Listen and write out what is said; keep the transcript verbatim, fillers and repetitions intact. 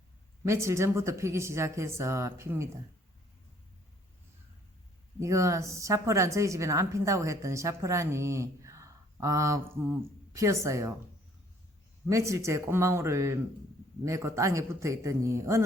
며칠 전부터 피기 시작해서 핍니다. 이거 샤프란, 저희 집에는 안 핀다고 했던 샤프란이 아, 음, 피었어요. 며칠째 꽃망울을 메고 땅에 붙어 있더니 어느